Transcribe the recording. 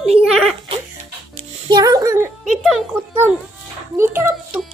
Yang. Yang. Ditangkut. Ditangkut.